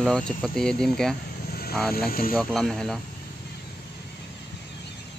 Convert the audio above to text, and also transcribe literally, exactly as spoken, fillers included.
Lo chepati dim ke a langkin jok lam hello.